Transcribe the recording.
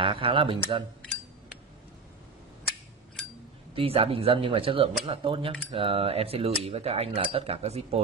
Khá là bình dân. Tuy giá bình dân nhưng mà chất lượng vẫn là tốt nhá. Em xin lưu ý với các anh là tất cả các Zippo.